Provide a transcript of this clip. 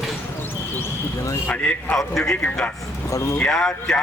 आणि एक औद्योगिक विकास या चार.